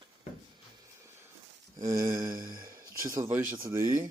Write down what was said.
320 CDI.